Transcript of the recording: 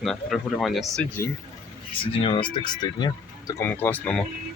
Регулювання сидінь. Сидіння у нас текстильні, в такому класному.